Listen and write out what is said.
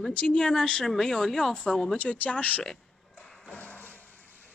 我们今天呢是没有料粉，我们就加水。